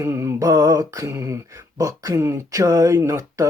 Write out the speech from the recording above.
Bakın, bakın kainatta.